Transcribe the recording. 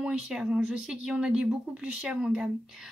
Moins cher, hein. Je sais qu'il y en a des beaucoup plus chers en gamme.